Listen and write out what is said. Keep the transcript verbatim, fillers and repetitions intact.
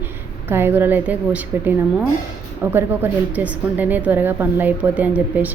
కాయగూరలు అయితే కోసి పెట్టినాము. ఒకరికొకరు హెల్ప్ చేసుకుంటేనే త్వరగా పనులు అయిపోతాయి అని చెప్పేసి.